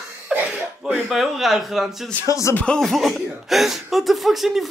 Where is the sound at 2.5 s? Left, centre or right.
Centre.